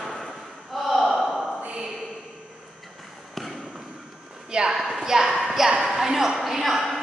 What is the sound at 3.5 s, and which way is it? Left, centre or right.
Basketball bounce, centre.